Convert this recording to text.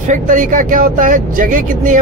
Perfect तरीका क्या होता है, जगह कितनी है।